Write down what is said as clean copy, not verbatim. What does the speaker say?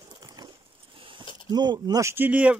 Ну, на штиле.